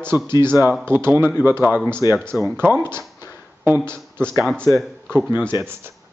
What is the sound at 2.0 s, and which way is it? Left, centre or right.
Speech, left.